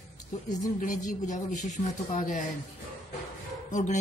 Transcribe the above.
तो इस दिन गणेश जी की पूजा का विशेष महत्व कहा गया है। और गणेश।